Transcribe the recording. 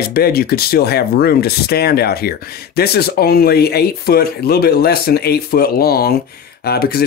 Bed, you could still have room to stand out here. This is only 8 foot, a little bit less than 8 foot long, because